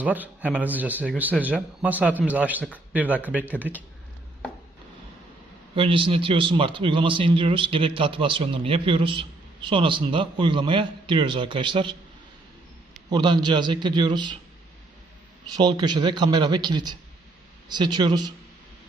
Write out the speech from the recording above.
Var. Hemen hızlıca size göstereceğim. Masa saatimizi açtık. Bir dakika bekledik. Öncesinde TuYo Smart uygulamasını indiriyoruz. Gerekli aktivasyonlarını yapıyoruz. Sonrasında uygulamaya giriyoruz arkadaşlar. Buradan cihaz ekle diyoruz. Sol köşede kamera ve kilit seçiyoruz.